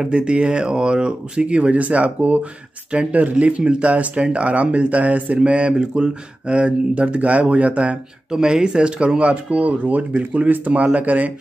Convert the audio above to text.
देती है और उसी की वजह से आपको इंस्टेंट रिलीफ मिलता है, इंस्टेंट आराम मिलता है, सिर में बिल्कुल दर्द गायब हो जाता है। तो मैं यही सजेस्ट करूँगा आपको रोज़ बिल्कुल भी इस्तेमाल ना करें।